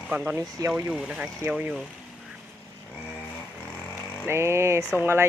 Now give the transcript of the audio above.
ก่อนตอนนี้เคี้ยวอยู่นะคะเคี้ยวอยู่ นี่ส่งอะไร